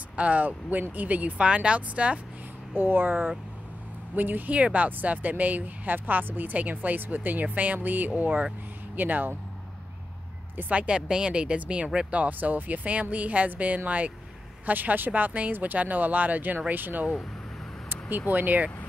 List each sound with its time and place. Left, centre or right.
0.1 s speech: right
2.7 s speech: right
10.7 s speech: right
18.3 s speech: right